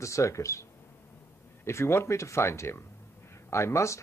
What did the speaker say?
The circus. If you want me to find him, I must.